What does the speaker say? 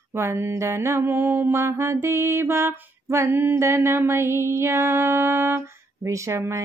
వందనము మహదేవా వందనమయ్యా. విషమ.